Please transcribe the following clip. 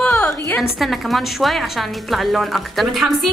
نستنى كمان شوي عشان يطلع اللون أكتر. متحمسين.